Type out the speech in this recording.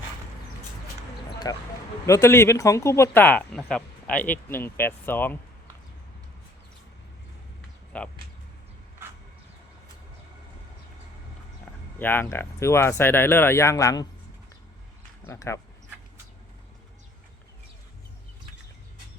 นะครับโรตารี่เป็นของคูโบต้านะครับ IX 182ครับ ยางก็ถือว่าใส่ได้เลยละยางหลัง นะครับ